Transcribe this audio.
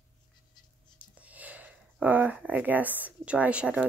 Or I guess dry shadow.